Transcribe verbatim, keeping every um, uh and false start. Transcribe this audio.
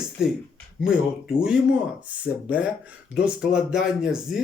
Ми готуємо себе до складання.